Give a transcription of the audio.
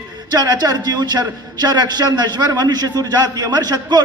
चर अचर जीव क्षर क्षर अक्षर नश्वर मनुष्य सुर जाति अमर शतकोटि।